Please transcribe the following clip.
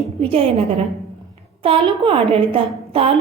ವಿಜಯನಗರ. ತಾಲೂಕು ಆಡಳಿತ.